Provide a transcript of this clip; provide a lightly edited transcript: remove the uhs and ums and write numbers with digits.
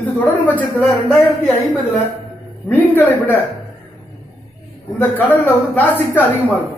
இது தொடரும் பட்சத்துல 2050 மீன்களை விட இந்த கடல்ல வந்து பிளாஸ்டிக் தான் அதிகமா இருக்கும்.